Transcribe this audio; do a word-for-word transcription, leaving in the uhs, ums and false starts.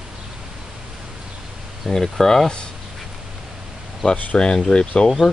Bring it across. Left strand drapes over.